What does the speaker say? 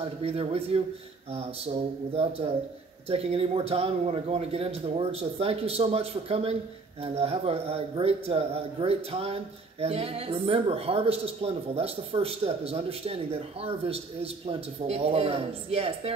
To be there with you. So without taking any more time, we want to go on and get into the Word. So thank you so much for coming, and have a great time. And remember, harvest is plentiful. That's the first step, is understanding that harvest is plentiful all around you. Yes, there